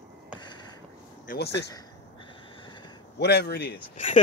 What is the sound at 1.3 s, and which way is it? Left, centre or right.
Speech, left.